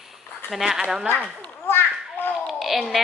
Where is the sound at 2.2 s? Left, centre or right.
Left.